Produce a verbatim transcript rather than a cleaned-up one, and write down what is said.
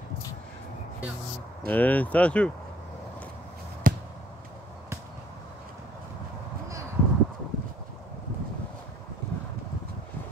Et ça joue.